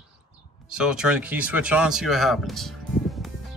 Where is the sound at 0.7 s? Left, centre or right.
Centre.